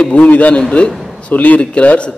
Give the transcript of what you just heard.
பூமிதான் என்று சொல்லியிருக்கிறார்.